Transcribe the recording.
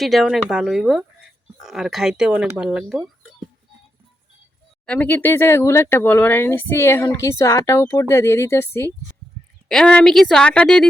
রুটিটা অনেক ভালো হইব আর খাইতে অনেক ভালো লাগবো। আমি কিন্তু এই জায়গায় গুলো একটা বল বানিয়ে নিচ্ছি। এখন কিছু আটা উপর দিয়ে দিয়ে দিতেছি। এখন আমি কিছু আটা দিয়ে।